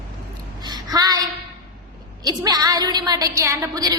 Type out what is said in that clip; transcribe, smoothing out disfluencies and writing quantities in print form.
Hi, it's me Aruni Mattekki. എന്റെ പുതിയൊരു.